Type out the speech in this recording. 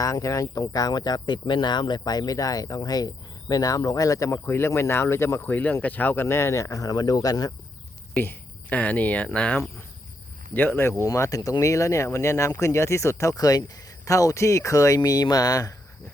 างใช่ไหมตรงกลางมันจะติดแม่น้ำเลยไปไม่ได้ ต้องให้แม่น้ำลงไอ้เราจะมาคุยเรื่องแม่น้ำหรือจะมาคุยเรื่องกระเช้ากันแน่เนี่ยอ่ะเรามาดูกันครับ นี่อ่ะน้ำ เยอะเลยโหมาถึงตรงนี้แล้วเนี่ย วันนี้น้ำขึ้นเยอะที่สุดเท่าที่เคยมีมา